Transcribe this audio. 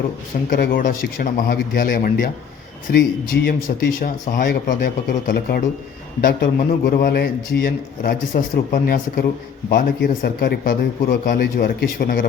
ಶಂಕರಗೌಡ ಶಿಕ್ಷಣ ಮಹಾವಿದ್ಯಾಲಯ, Mandya. Shri GM Satish, ಸಹಾಯಕ ಪ್ರಾಧ್ಯಾಪಕರು, ತಲಕಾಡು. ಡಾಕ್ಟರ್ ಮನು ಗೊರವಾಲೆ GN, ರಾಜ್ಯಶಾಸ್ತ್ರ ಉಪನ್ಯಾಸಕರು, ಬಾಲಕಿಯರ ಸರ್ಕಾರಿ ಪದವಿ ಪೂರ್ವ ಕಾಲೇಜು, ಅರಕೇಶ್ವರ ನಗರ.